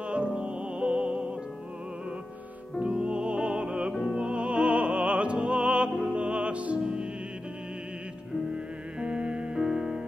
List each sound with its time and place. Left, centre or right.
0.0 s music: right
2.8 s music: centre
9.0 s music: right
9.6 s music: centre